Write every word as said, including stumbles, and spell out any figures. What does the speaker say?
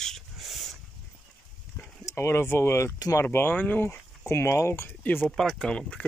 Agora vou uh, tomar banho, como algo e vou para a cama, porque